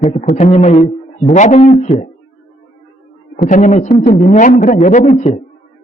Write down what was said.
역시 부처님의 무아적인 지혜, 부처님의 심신 미묘한 그런 여법의 지혜.